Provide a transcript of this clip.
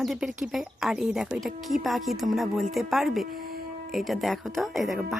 মহাদেবের কৃপায়। আর এই দেখো, এটা কি পাখি তোমরা বলতে পারবে? এটা দেখো তো, এই দেখো।